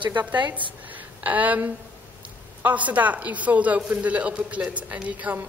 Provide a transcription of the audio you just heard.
Project updates. After that, you fold open the little booklet and you come